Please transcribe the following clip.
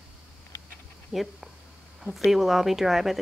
Yep. Hopefully it will all be dry by the